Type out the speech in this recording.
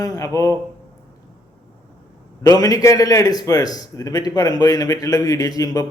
അപ്പോൾ Dominic and ladies purse ഇതിനെപ്പറ്റി പറയുമ്പോൾ, ഇതിനെ പറ്റിയുള്ള വീഡിയോ ചെയ്യുമ്പോൾ.